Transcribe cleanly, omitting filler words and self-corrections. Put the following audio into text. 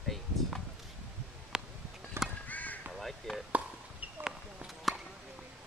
8. I like it.